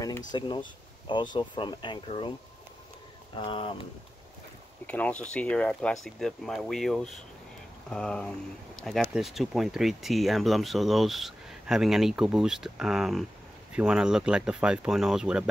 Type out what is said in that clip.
Turning signals, also from Anchoroom. You can also see here I plastic dipped my wheels. I got this 2.3T emblem, so those having an EcoBoost, if you want to look like the 5.0s with a